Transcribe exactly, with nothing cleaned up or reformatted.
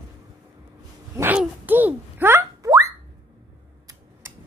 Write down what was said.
Nineteen. Huh? What?